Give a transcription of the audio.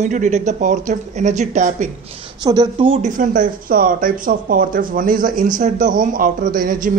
Going to detect the power theft energy tapping. So there are two different types of power theft. One is the inside the home after the energy.